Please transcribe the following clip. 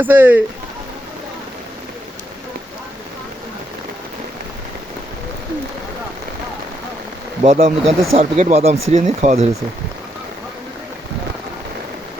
বাদাম দোকান থেকে 4 প্যাকেট বাদাম ছিঁড়ে নিয়ে খাওয়া ধরেছে।